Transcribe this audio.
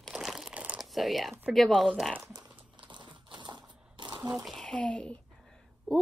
So yeah, forgive all of that. Okay.